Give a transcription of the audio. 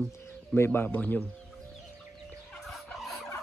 មេបារបស់ខ្ញុំ។